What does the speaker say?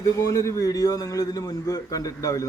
ഇതുപോലൊരു വീഡിയോ നിങ്ങൾ ഇതിന് മുൻപ് കണ്ടിട്ടുണ്ടാവില്ല.